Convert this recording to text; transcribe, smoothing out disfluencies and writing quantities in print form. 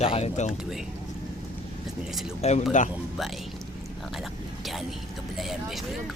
Tayo Ito. Mga katiwe. At minasalubong pa Ay, munta. yung mga babae. Ang anak ni Johnny Kabalayan best friend ko.